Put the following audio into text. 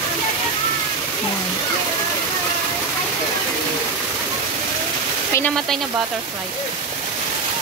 Ayan. May namatay na butterfly.